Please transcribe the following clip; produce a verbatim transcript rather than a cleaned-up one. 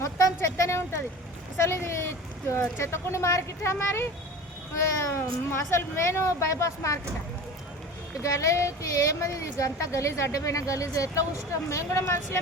మొత్తం చెత్తనే ఉంటుంది. అసలు ఇది చెత్తకుండి మార్కెటా మరి, ఆ, అసలు మెయిన్ బైపాస్ మార్కెటా? గలీకి ఏమది అంతా గలీజ్, అడ్డమైన గలీజ్ ఎట్లా కూర్చుంటాం మేము కూడా మనుషులే.